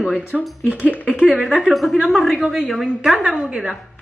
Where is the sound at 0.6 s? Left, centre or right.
Right.